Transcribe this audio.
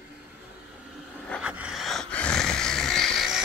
(no speech)